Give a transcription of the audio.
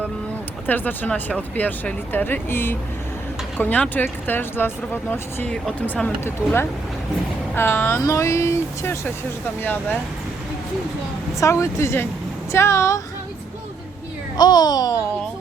Też zaczyna się od pierwszej litery i koniaczek też dla zdrowotności o tym samym tytule. No i cieszę się, że tam jadę. Cały tydzień. Ciao! O!